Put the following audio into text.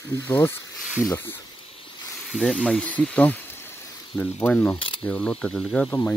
2 kilos de maicito del bueno, de olote delgado, maíz.